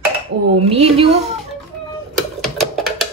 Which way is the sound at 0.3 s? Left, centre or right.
Right.